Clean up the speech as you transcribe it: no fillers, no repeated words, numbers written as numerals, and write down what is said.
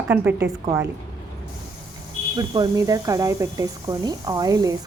పక్కన పెట్టేసుకోవాలి. ఇప్పుడు పొయ్యి మీద కడాయి పెట్టేసుకొని ఆయిల్.